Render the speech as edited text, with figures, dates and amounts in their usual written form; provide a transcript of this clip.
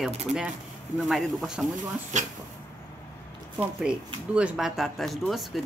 Tempo, né? E meu marido gosta muito de uma sopa. Comprei duas batatas doces, que